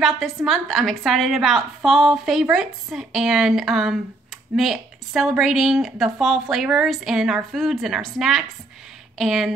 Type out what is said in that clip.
About this month, I'm excited about fall favorites and celebrating the fall flavors in our foods and our snacks. And